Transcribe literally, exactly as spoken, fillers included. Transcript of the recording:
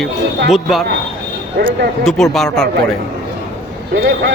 বুধবার দুপুর বারোটার পরে।